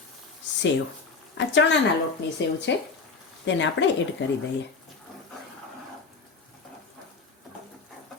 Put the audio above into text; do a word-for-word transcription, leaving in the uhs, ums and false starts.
સેવ, આ ચણાના લોટની સેવ છે, તેને આપણે એડ કરી દઈએ.